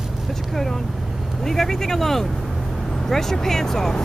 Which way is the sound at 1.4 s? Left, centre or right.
Centre.